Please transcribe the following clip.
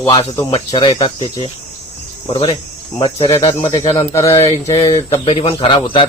वास येतो, मच्छर येतात त्याचे, बरोबर आहे. मच्छर येतात, मग त्याच्यानंतर यांचे तब्येती पण खराब होतात.